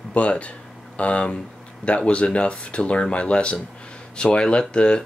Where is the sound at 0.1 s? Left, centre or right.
Left.